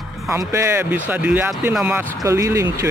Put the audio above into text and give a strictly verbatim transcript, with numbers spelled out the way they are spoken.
Sampai bisa dilihatin sama sekeliling cuy.